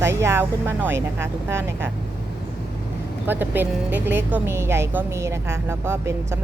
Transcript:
ไซส์ยาวขึ้นมาหน่อยนะคะ ทุกท่านเนี่ยค่ะ ก็จะเป็นเล็กๆก็มีใหญ่ก็มีนะคะ แล้วก็เป็นสำ